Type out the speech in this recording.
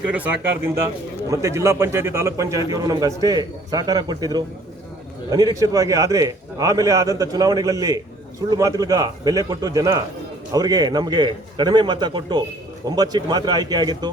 ಸಹಕಾರದಿಂದ ಮತ್ತೆ ಜಿಲ್ಲಾ ಪಂಚಾಯತಿ, ತಾಲೂಕ್ ಪಂಚಾಯತಿಯವರು ನಮ್ಗೆ ಅಷ್ಟೇ ಸಹಕಾರ ಕೊಟ್ಟಿದ್ರು ಅನಿರೀಕ್ಷಿತವಾಗಿ. ಆದರೆ ಆಮೇಲೆ ಆದಂಥ ಚುನಾವಣೆಗಳಲ್ಲಿ ಸುಳ್ಳು ಮಾತುಗಳಿಗೆ ಬೆಲೆ ಕೊಟ್ಟು ಜನ ಅವರಿಗೆ ನಮಗೆ ಕಡಿಮೆ ಮತ ಕೊಟ್ಟು 9 ಸೀಟ್ ಮಾತ್ರ ಆಯ್ಕೆಯಾಗಿತ್ತು.